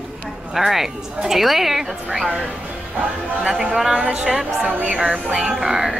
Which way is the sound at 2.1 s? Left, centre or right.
Centre.